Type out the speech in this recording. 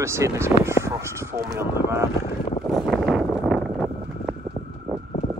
We're seeing this frost forming on the rab.